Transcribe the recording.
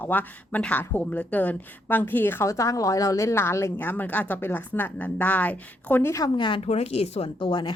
ว่ามันถาโถมเหลือเกิน บางทีเขาจ้างร้อยเราเล่นล้านอะไรเงี้ยมันก็อาจจะเป็นลักษณะนั้นได้ คนที่ทำงานธุรกิจส่วนตัวนะ